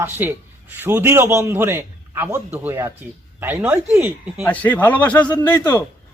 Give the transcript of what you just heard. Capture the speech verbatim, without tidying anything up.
পাশে সুদৃঢ় বন্ধনে আবদ্ধ হয়ে আছি, তাই নয় কি? আর সেই ভালোবাসার জন্যই তো।